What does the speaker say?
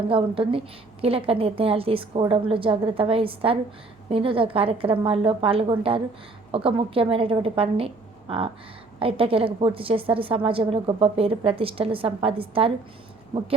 ఉంటుంది. కీలక నిర్ణయాలు తీసుకోవడంలో జాగ్రత్త వహిస్తారు. వినోద కార్యక్రమాల్లో పాల్గొంటారు. ఒక ముఖ్యమైనటువంటి పనిని ఎట్టకేలకు పూర్తి చేస్తారు. సమాజంలో గొప్ప పేరు ప్రతిష్టలు సంపాదిస్తారు. ముఖ్య.